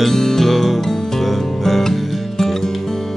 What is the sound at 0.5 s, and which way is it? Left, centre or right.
Music, centre.